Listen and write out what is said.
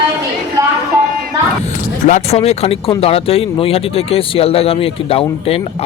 প্ল্যাটফর্মে খানিকক্ষণ দাঁড়াতেই নৈহাটি থেকে শিয়ালদাগামী একটি ডাউন ট্রেন।